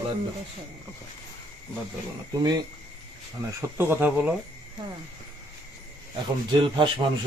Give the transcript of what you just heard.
লাগবে না, তুমি মানে সত্য কথা বলো। হ্যাঁ। এখন জেল ফাঁস মানুষ।